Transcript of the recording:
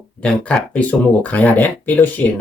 ဒဏ်ခတ်ပိတ်ဆို့မှုကို ခံရတယ်။ ပြီးလို့ရှိရင်